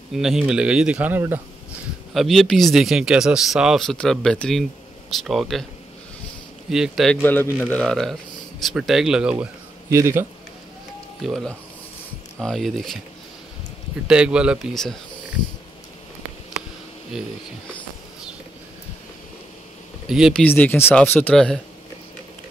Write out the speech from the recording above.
नहीं मिलेगा। ये दिखाना बेटा, अब ये पीस देखें कैसा साफ़ सुथरा बेहतरीन स्टॉक है। ये एक टैग वाला भी नज़र आ रहा है, इस पर टैग लगा हुआ है। ये दिखा, ये वाला, हाँ ये देखें, ये टैग वाला पीस है। ये देखें, ये पीस देखें साफ़ सुथरा है।